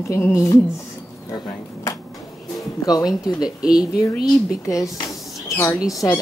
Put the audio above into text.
Needs. Going to the aviary because Charlie said.